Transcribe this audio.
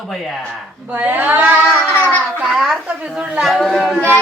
बया. बया, काय अर्थ बिजुडला.